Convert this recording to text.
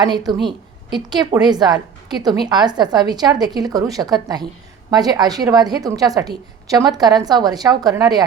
आणि तुम्ही इतके पुढे जाल की तुम्ही आज त्याचा विचार देखील करू शकत नाही. माझे आशीर्वाद हे तुमच्यासाठी चमत्कारांचा वर्षाव करणारे.